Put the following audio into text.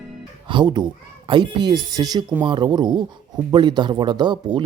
ಹೌದು, IPS Shashikumar ಅವರು ಹುಬ್ಬಳ್ಳಿ ಧಾರವಾಡದ ಪೊಲೀಸ್.